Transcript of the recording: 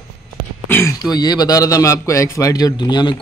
तो ये बता रहा था मैं आपको XYZ दुनिया में।